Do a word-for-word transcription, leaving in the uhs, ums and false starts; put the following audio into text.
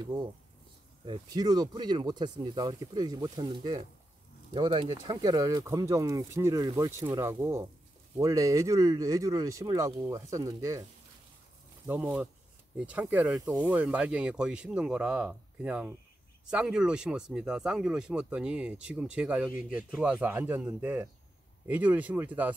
그리고 예, 비료도 뿌리지를 못했습니다. 그렇게 뿌리지 못했는데 여기다 이제 참깨를 검정 비닐을 멀칭을 하고, 원래 애주를, 애주를 심으려고 했었는데 너무 이 참깨를 또 오월 말경에 거의 심는 거라 그냥 쌍줄로 심었습니다. 쌍줄로 심었더니 지금 제가 여기 이제 들어와서 앉았는데 애주를 심을 때다.